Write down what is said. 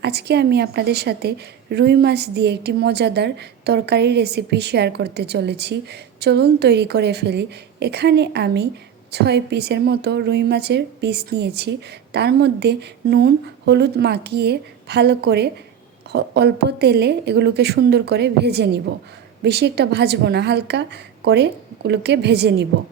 আজকে আমি আপনাদের সাথে রুই মাছ দিয়ে একটি মজাদার তরকারির রেসিপি শেয়ার করতে চলেছি। চলুন তৈরি করে ফেলি। এখানে আমি 6 পিসের মতো রুই মাছের পিস নিয়েছি। তার মধ্যে নুন হলুদ মাখিয়ে ভালো করে অল্প তেলে এগুলোকে সুন্দর করে ভেজে নিব। বেশি একটা ভাজবো না, হালকা করে এগুলোকে ভেজে নিব।